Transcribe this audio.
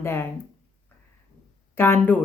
แดง การดูด